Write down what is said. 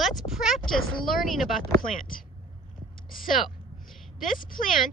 Let's practice learning about the plant. So, this plant